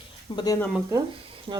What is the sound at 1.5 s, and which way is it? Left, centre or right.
Speech, right.